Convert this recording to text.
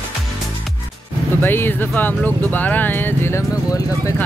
तो भाई इस दफ़ा हम लोग दोबारा आए हैं झेलम में गोलगप्पे।